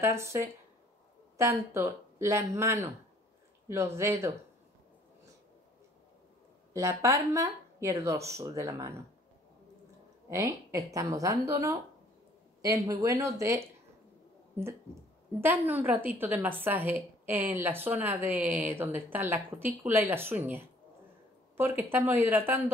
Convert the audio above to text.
Hidratarse tanto las manos, los dedos, la palma y el dorso de la mano. ¿Eh? Estamos dándonos, es muy bueno de darnos un ratito de masaje en la zona de donde están las cutículas y las uñas, porque estamos hidratando.